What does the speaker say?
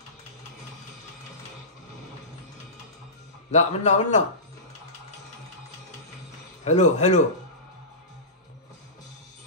لا منا منا. حلو حلو.